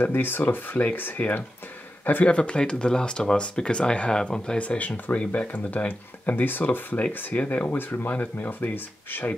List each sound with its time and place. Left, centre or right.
0.0 s speech: left
2.2 s speech: left
4.6 s speech: left
5.1 s speech: left
5.5 s speech: left
7.6 s speech: left